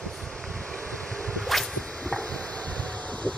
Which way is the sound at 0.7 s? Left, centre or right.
Left.